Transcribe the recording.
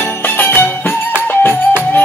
(no speech)